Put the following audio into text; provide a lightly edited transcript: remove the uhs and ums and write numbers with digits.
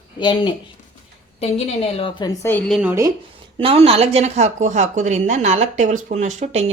ಎಣ್ಣೆ, ತೆಂಗಿನ ಎಣ್ಣೆ ಅಲ್ವಾ ಫ್ರೆಂಡ್ಸ. ಇಲ್ಲಿ ನೋಡಿ, ನಾವು 4 ಜನಕ್ಕೆ ಹಾಕೋದ್ರಿಂದ 4 ಟೇಬಲ್ ಸ್ಪೂನಷ್ಟು ತೆಂಗಿನ.